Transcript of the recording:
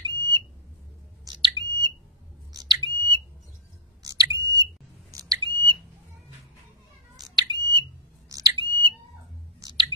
(no speech)